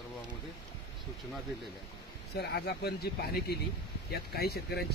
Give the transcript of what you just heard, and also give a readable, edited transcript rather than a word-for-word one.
संदर्भामध्ये सूचना दिलेल्या आहेत. सर, आज आपण जी पाहणी केली यात काही शेतकऱ्यांची.